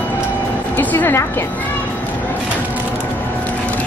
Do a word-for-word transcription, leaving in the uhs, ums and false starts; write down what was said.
Just use a napkin.